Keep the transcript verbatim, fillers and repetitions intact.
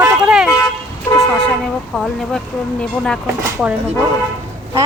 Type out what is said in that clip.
কত করে? একটু শশা নেবো, ফল নেবো, একটু নেবো না এখন, একটু পরে নেবো। হ্যাঁ।